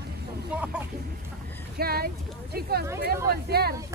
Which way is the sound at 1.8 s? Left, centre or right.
Right.